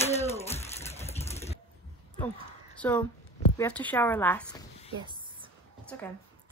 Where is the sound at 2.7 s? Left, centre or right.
Centre.